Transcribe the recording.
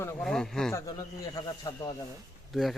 মনে করো, তার জন্য 2-1 হাজার ছাড় দেওয়া যাবে। 2-1।